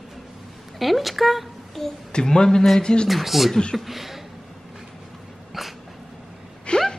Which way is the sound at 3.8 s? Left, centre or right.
Centre.